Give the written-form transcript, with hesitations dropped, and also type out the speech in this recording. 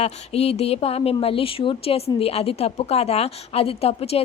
ఈ దీప మిమ్మల్ని షూట్ చేసింది, అది తప్పు కాదా? అది తప్పు.